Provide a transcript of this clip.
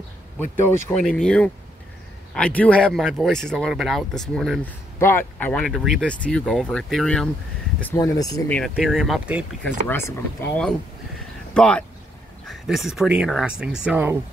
With Dogecoin and you. I do have my voice is a little bit out this morning, but I wanted to read this to you, go over Ethereum. This morning, this is gonna be an Ethereum update because the rest of them follow. But this is pretty interesting. So